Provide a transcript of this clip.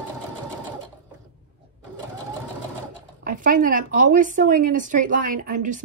I find that I'm always sewing in a straight line. I'm just